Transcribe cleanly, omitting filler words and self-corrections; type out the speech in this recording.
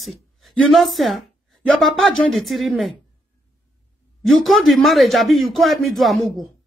See. You know, see, your papa joined the three men. You call the marriage, abi you call help me do amugo.